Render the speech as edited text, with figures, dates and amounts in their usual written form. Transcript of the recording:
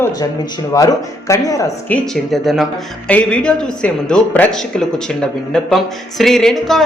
జన్మించిన వారు కన్యారాశికి చెందేదనం. ఈ వీడియో చూసే ముందు ప్రేక్షకులకు చిన్న విన్నపం. శ్రీ రేణుకా.